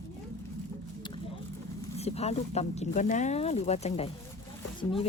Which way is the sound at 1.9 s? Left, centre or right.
Centre.